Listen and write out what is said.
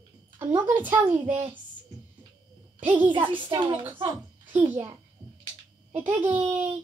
I'm not going to tell you this. Piggy's Is he still not upstairs. come? Yeah. Hey, Piggy.